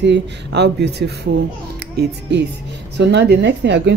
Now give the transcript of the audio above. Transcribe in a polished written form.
See how beautiful it is. So now the next thing I'm going